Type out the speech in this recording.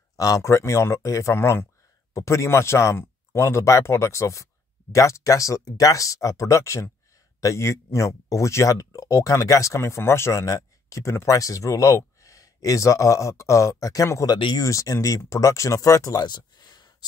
Correct me on if I'm wrong, but pretty much one of the byproducts of gas production that you know, of which you had all kind of gas coming from Russia and that, keeping the prices real low, is a chemical that they use in the production of fertilizer.